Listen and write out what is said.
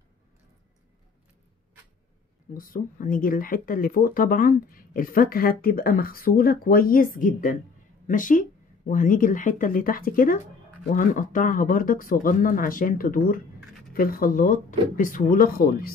بصوا هنيجي للحتة اللي فوق، طبعا الفاكهة بتبقى مغسولة كويس جدا، ماشي. وهنيجي للحتة اللي تحت كده وهنقطعها بردك صغنن عشان تدور في الخلاط بسهولة خالص.